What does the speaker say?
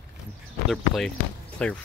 Their player.